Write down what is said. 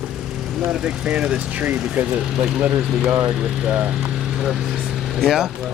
I'm not a big fan of this tree because it litters the yard with Yeah?